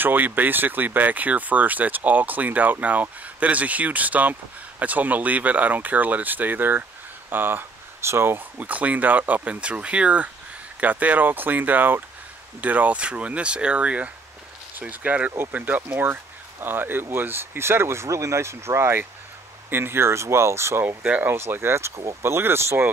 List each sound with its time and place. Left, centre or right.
0.0 s speech: right
8.5 s speech: right
21.0 s speech: right
21.4 s speech: right